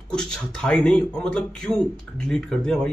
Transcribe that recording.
कुछ था ही नहीं, और मतलब क्यों डिलीट कर दिया भाई।